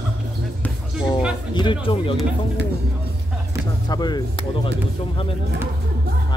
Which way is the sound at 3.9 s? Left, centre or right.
Centre.